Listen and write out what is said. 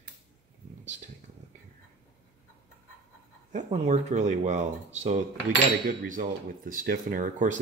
Let's take a look here. That one worked really well. So we got a good result with the stiffener. Of course,